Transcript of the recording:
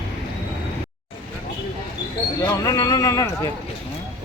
ఉండండి, ఉండండి, ఉండండి.